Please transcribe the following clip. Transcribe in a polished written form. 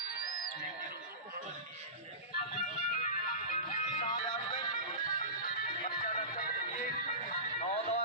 আসবেন বাচ্চা কাচ্চাদের নিয়ে খাওয়া দাওয়া।